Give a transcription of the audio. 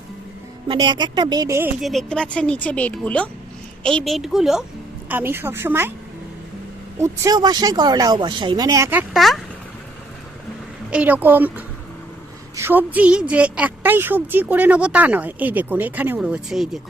মানে এক একটা বেডে, এই যে দেখতে পাচ্ছেন নিচে বেডগুলো, এই বেডগুলো আমি সবসময় উচ্ছেও বসাই, করলাও বসাই। মানে এক একটা এইরকম সবজি, যে একটাই সবজি করে নেবো তা নয়। এই দেখুন এখানেও রয়েছে, এই দেখুন।